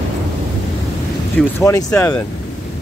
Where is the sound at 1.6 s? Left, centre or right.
Centre.